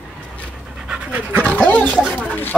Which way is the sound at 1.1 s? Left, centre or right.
Right.